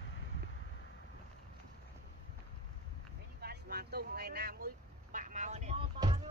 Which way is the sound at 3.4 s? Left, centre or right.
Right.